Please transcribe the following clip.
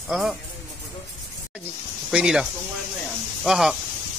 Aha. Kuya Nilo. Aha.